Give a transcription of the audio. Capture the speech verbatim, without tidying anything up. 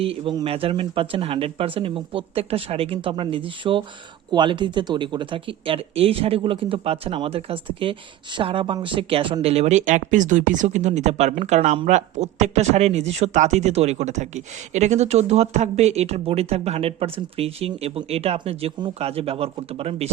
এবং মেজারমেন্ট পাচ্ছেন hundred percent এবং প্রত্যেকটা শাড়ি কিন্তু আমরা নিজস্ব কোয়ালিটিতে তৈরি করে থাকি। আর এই শাড়িগুলো কিন্তু পাচ্ছেন আমাদের কাছ থেকে সারা বাংলাদেশে cash on delivery. এক পিস দুই পিসও কিন্তু নিতে পারবেন, কারণ আমরা প্রত্যেকটা শাড়ি নিজস্ব তাঁতিতে তৈরি করে থাকি। এটা কিন্তু চোদ্দো হাত থাকবে, এটার বডি থাকবে hundred percent finishing এবং এটা আপনি যে কোনো কাজে ব্যবহার করতে পারেন। বেশি।